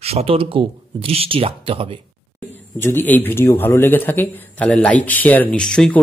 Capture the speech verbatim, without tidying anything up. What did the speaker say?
সতর্ক দৃষ্টি রাখতে হবে। যদি এই ভিডিও ভালো লেগে থাকে তাহলে লাইক, শেয়ার নিশ্চয়ই করবেন।